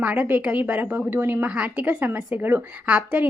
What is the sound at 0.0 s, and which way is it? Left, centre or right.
A woman's voice, right.